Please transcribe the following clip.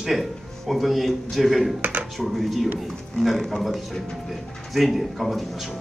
して本当に JFL 昇格できるようにみんなで頑張っていきたいと思うので、全員で頑張っていきましょう。